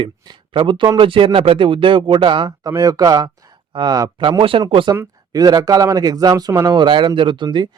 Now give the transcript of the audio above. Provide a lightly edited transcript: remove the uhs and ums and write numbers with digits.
ప్రభుత్వంలో చేరిన ప్రతి ఉద్యోగి కూడా తమ యొక్క ప్రమోషన్ కోసం వివిధ రకాల మనకి ఎగ్జామ్స్ మనం రాయడం జరుగుతుంది.